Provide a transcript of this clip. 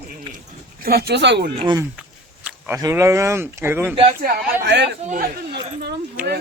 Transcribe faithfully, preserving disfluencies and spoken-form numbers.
তোমার চোষা গোল্লা। রসগোল্লা এরকম। এটা আছে আমার ভাইয়ের। নরম নরম।